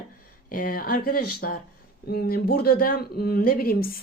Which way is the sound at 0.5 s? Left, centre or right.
Left.